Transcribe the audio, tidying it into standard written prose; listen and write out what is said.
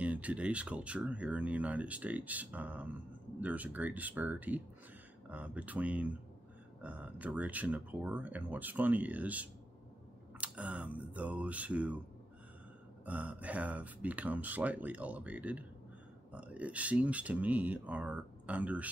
In today's culture here in the United States, there's a great disparity between the rich and the poor. And what's funny is those who have become slightly elevated, it seems to me, are under